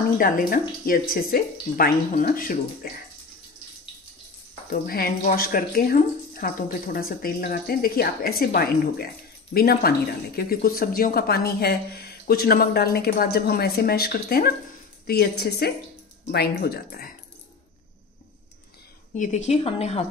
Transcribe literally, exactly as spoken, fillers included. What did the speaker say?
पानी डाले ना ये अच्छे से बाइंड होना शुरू हो गया है। तो अब हैंड वॉश करके हम हाथों पे थोड़ा सा तेल लगाते हैं। देखिए आप ऐसे बाइंड हो गया है बिना पानी डाले, क्योंकि कुछ सब्जियों का पानी है, कुछ नमक डालने के बाद जब हम ऐसे मैश करते हैं ना तो ये अच्छे से बाइंड हो जाता है। ये देखिए हमने हाथों